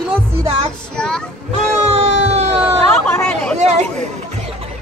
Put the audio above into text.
You don't see the action. Oh, yeah.